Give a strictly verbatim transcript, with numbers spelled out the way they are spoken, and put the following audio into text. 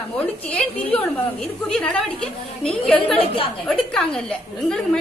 ஒழிச்சு ஏன் பிரியணும் அவங்க? இதுக்குரிய நடவடிக்கை நீங்க எங்களுக்கு எடுக்காங்க இல்ல எங்களுக்கு.